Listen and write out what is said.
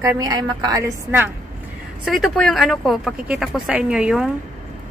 Kami ay makaalis na. So, ito po yung ano ko, pakikita ko sa inyo yung